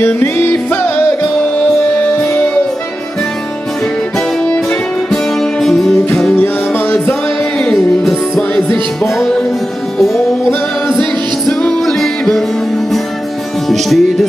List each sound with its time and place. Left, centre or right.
0.0 s music: left
5.1 s music: centre
6.3 s music: left
7.5 s music: centre
9.9 s music: centre
13.7 s music: centre